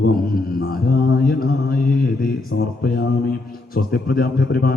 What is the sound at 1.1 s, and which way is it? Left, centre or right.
Speech, left.